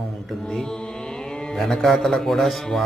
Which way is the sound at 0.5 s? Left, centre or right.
Centre.